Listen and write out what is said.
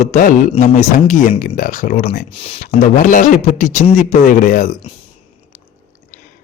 கொடுத்தால் நம்மை சங்கி என்கின்றார்கள். உடனே அந்த வரலாறை பற்றி சிந்திப்பதே கிடையாது.